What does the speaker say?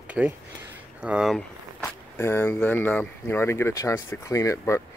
Okay, and then you know, I didn't get a chance to clean it, but